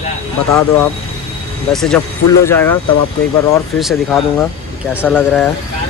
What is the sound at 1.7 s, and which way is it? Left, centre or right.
Speech, centre.